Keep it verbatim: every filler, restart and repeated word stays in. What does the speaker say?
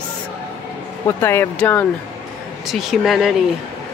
What they have done to humanity.